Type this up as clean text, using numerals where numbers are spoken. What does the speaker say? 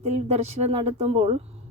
ദർശനം നടത്തുമ്പോൾ.